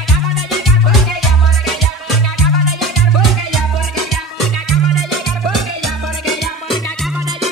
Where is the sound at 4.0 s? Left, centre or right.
Left.